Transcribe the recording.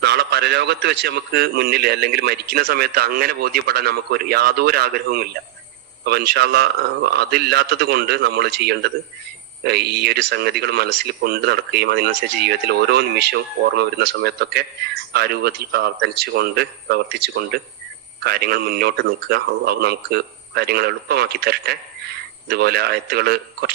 നാളെ പരലോകത്ത് വെച്ച് നമുക്ക് മുന്നിൽ അല്ലെങ്കിൽ മരിക്കുന്ന സമയത്ത് അങ്ങനെ ബോധ്യപ്പെടാൻ നമുക്ക് യാതൊരു ആഗ്രഹവുമില്ല. അപ്പൊ ഇൻഷാ അല്ലാഹ് അതില്ലാത്തത് കൊണ്ട് നമ്മൾ ചെയ്യേണ്ടത് ഈ ഒരു സംഗതികൾ മനസ്സിൽ കൊണ്ട് നടക്കുകയും അതിനനുസരിച്ച് ജീവിതത്തിൽ ഓരോ നിമിഷവും ഓർമ്മ വരുന്ന സമയത്തൊക്കെ ആ രൂപത്തിൽ പ്രാർത്ഥിച്ചുകൊണ്ട് പ്രവർത്തിച്ചുകൊണ്ട് കാര്യങ്ങൾ മുന്നോട്ട് നിൽക്കുക. അള്ളാഹു നമുക്ക് കാര്യങ്ങൾ എളുപ്പമാക്കി തരട്ടെ. ഇതുപോലെ ആയത്തുകൾ കുറച്ച്.